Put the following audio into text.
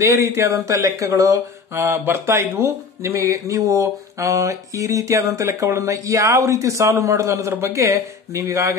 ಇದೇ ರೀತಿಯಾದಂಥ ಲೆಕ್ಕಗಳು ಬರ್ತಾ ಇದ್ವು ನಿಮಗೆ. ನೀವು ಈ ರೀತಿಯಾದಂಥ ಲೆಕ್ಕಗಳನ್ನ ಯಾವ ರೀತಿ ಸಾಲ್ವ್ ಮಾಡೋದು ಅನ್ನೋದ್ರ ಬಗ್ಗೆ ನೀವೀಗಾಗಲೇ.